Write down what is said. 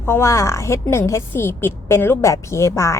เพราะว่า H1 H4 ปิดเป็นรูปแบบ PA bar.